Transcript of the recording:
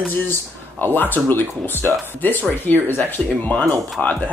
Lenses, lots of really cool stuff. This right here is actually a monopod that